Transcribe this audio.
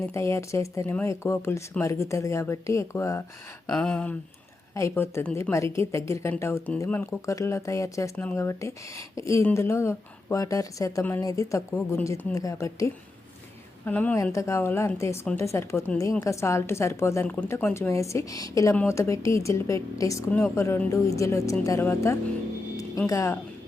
తయారు చేస్తేనేమో ఎక్కువ పులుసు మరుగుతుంది కాబట్టి ఎక్కువ అయిపోతుంది, మరిగి దగ్గరికంటే అవుతుంది. మన కుక్కర్లో తయారు చేస్తున్నాం కాబట్టి ఇందులో వాటర్ శాతం అనేది తక్కువ గుంజుతుంది కాబట్టి మనము ఎంత కావాలో అంత వేసుకుంటే సరిపోతుంది. ఇంకా సాల్ట్ సరిపోదు అనుకుంటే కొంచెం వేసి ఇలా మూత పెట్టి ఇజ్జిలు పెట్టేసుకుని ఒక 2 విజిల్ వచ్చిన తర్వాత ఇంకా.